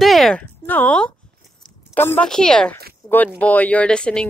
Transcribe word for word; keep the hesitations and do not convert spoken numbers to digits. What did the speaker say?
There. No. Come back here. Good boy, you're listening.